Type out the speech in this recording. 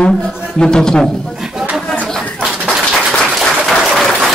Mon patron.